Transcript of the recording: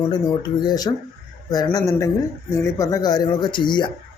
അതുകൊണ്ട് നോട്ടിഫിക്കേഷൻ വരണമെന്നുണ്ടെങ്കിൽ നിങ്ങൾ ഈ പറഞ്ഞ കാര്യങ്ങളൊക്കെ ചെയ്യുക.